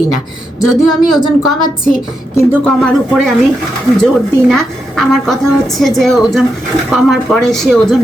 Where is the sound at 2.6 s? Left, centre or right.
Centre.